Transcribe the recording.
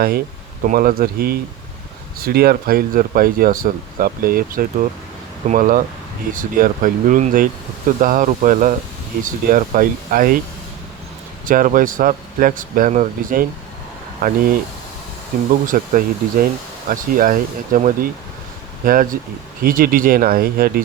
आहे. तुम्हाला जर ही CDR file जर पाहिजे असेल तर आपल्या वेबसाईटवर तुम्हाला ही CDR file मिळून जाईल. फक्त 10 रुपयाला ही CDR file आहे. 4x7 flex banner design आणि तुम्ही बघू शकता, ही डिझाईन अशी आहे. ह्याच्यामध्ये ही जी डिझाईन आहे, ह्या.